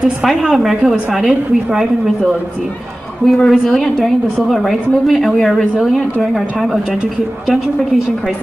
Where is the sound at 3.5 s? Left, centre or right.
Centre.